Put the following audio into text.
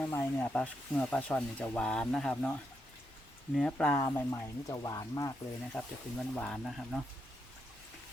ใหม่ๆเนื้อปลาช่อนนี่จะหวานนะครับเนาะ เนื้อปลาใหม่ๆนี่จะหวานมากเลยนะครับ จะเป็นหวานๆนะครับเนาะ